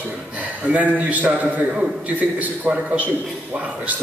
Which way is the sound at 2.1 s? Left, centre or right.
Right.